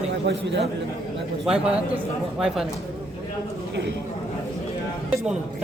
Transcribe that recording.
Wifi सुविधा आपल्याला. Wifi, तेच वायफाय नाही तेच म्हणून.